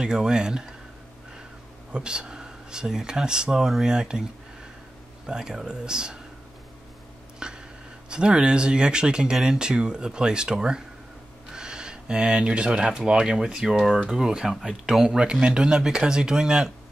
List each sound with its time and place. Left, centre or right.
0.0 s speech: centre
1.9 s speech: centre
7.3 s a sound: centre
8.1 s speech: centre
14.1 s speech: centre
15.0 s speech: centre